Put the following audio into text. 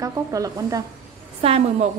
Có cốt trợ lực bên trong. Size 11.